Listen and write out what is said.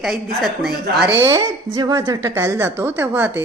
काहीच दिसत नाही. अरे, जेव्हा झटकायला जातो तेव्हा ते.